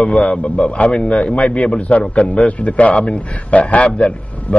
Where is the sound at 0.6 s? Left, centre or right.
Left.